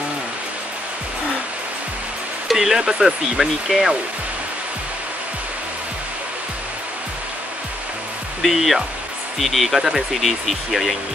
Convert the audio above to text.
ดีเลิศประเสริฐศรีมณีแก้ว ดีอ่ะซีดีก็จะเป็นซีดีสีเขียวอย่างนี้